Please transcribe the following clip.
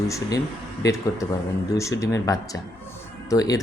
200 ডিম বের করতে পারবেন, 200 ডিমের বাচ্চা। তো এ।